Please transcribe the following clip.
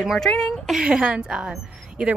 More training and either.